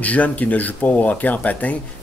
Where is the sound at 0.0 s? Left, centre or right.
Left.